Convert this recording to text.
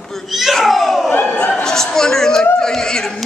Yo! Just wondering, like, do you eat a